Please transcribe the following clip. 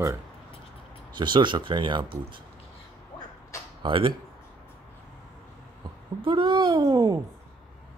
Se još okreni jedan put. Ajde. Bravo!